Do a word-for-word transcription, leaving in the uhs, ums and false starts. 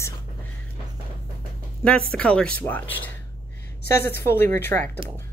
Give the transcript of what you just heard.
That's the color swatched. It says it's fully retractable.